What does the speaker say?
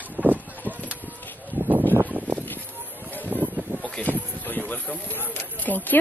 Okay, so you're welcome. Thank you.